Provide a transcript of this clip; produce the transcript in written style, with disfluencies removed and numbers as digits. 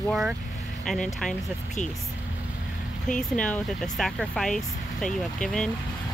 War and in times of peace. Please know that the sacrifice that you have given